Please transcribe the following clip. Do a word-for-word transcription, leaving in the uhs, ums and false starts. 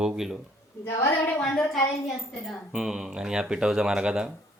हो किलो. जवळ वांडर खायला असते ना. हम्म, आणि ह्या पिठावचा मार्गाचा.